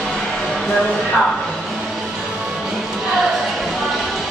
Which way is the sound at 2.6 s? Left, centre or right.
Centre.